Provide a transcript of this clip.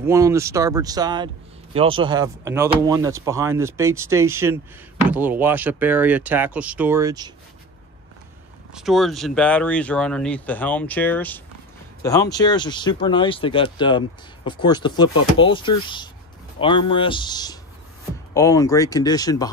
One on the starboard side. You also have another one that's behind this bait station with a little wash-up area, tackle storage. Storage and batteries are underneath the helm chairs. The helm chairs are super nice. They got, of course, the flip-up bolsters, armrests, all in great condition.